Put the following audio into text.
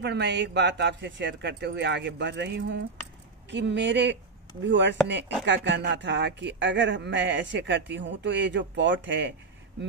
पर मैं एक बात आपसे शेयर करते हुए आगे बढ़ रही हूँ कि मेरे व्यूअर्स ने का कहना था कि अगर मैं ऐसे करती हूँ तो ये जो पॉट है।